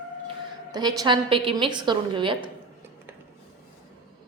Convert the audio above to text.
तर हे छानपैकी मिक्स करून घेऊयात.